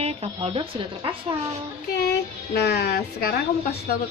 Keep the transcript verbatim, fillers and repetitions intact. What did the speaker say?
Cup holder sudah terpasang. Oke, nah sekarang aku mau kasih tahu ke